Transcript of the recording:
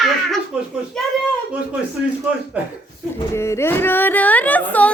Koş koş koş koş. Koş koş, su iç, koş. Rırırırırı. Son.